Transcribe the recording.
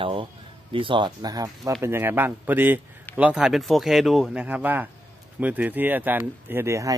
วรีสอร์ทนะครับ ว่าเป็นยังไงบ้าง พอดีลองถ่ายเป็น 4K ดูนะครับว่า มือถือที่อาจารย์เฮเดให้